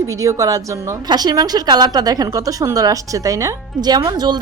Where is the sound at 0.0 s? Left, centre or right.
Right.